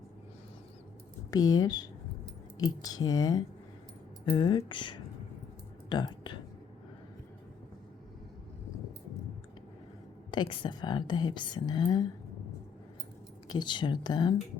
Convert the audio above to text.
1, 2, 3, 4. Tek seferde hepsini geçirdim.